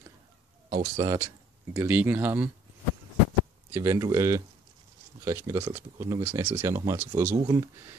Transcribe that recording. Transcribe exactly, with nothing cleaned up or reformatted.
Aussaat gelegen haben. Eventuell reicht mir das als Begründung, es nächstes Jahr nochmal zu versuchen.